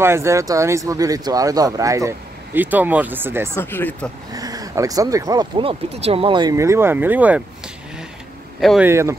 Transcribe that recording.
29. A nismo bili tu, ali dobro, ajde. I to može da se desi. Može i to. Aleksandre, hvala puno, pitaćemo malo i Milivoja. Milivoje, evo je jedno